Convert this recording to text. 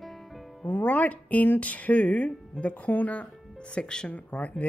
Right into the corner section right there.